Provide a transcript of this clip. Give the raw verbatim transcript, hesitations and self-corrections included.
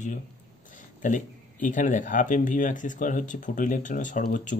Zero. তাহলে এখানে দেখ, half m v max square হচ্ছে ফটো ইলেকট্রনের সর্বোচ্চ।